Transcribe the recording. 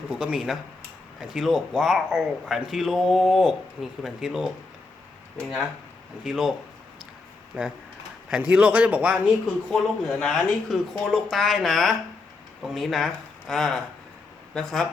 ครูก็มีนะ แผนที่โลก ว้าว แผนที่โลก นี่คือแผนที่โลก นี่นะ แผนที่โลก นะ แผนที่โลกก็จะบอกว่านี่คือขั้วโลกเหนือนะ นี่คือขั้วโลกใต้นะ ตรงนี้นะ นะครับ